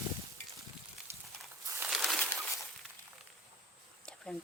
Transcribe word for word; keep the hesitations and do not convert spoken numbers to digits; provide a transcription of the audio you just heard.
จะเป็น